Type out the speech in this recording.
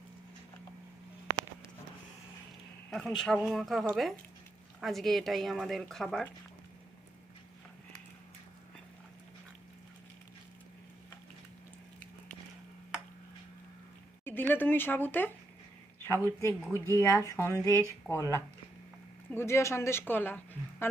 এখন সাবু মাখা হবে, আজকে এটাই আমাদের খাবার। দিলে তুমি সাবুতে? সাবুতে গুজিয়া, সন্দেশ, কলা। গুজিয়া, সন্দেশ, কলা। আর